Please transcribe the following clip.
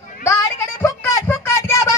दाढी कटिंग फुकट फुकट या.